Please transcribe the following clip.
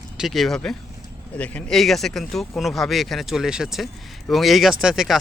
ঠিক এইভাবে দেখেন, এই গাছে কিন্তু কোনোভাবে এখানে চলে এসেছে এবং এই গাছটা থেকে।